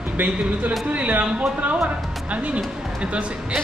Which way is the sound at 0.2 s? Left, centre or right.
Right.